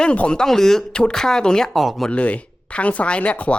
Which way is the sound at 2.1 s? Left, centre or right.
Centre.